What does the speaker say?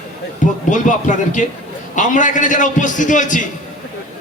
বলবো আপনাদেরকে, আমরা এখানে যারা উপস্থিত হয়েছি।